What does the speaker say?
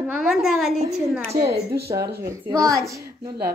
Մաման դաղալություն արեց։ Չէ, դու շարժվեցիր։ Ոչ։ Նու լավ։